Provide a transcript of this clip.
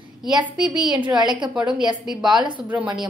SPB என்று அழைக்கப்படும் SP Balasubramaniam.